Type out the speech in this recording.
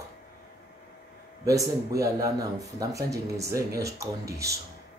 Bese ngibuya lana namhlanje ngize ngeziqondiso.